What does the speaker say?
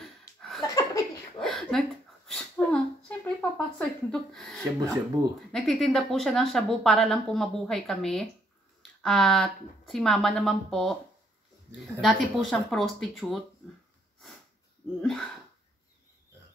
Naka-record. Siyempre, ipapasa yun doon. Shabu-shabu. Nagtitinda po siya ng shabu para lang po mabuhay kami. At si mama naman po, dati po siyang prostitute.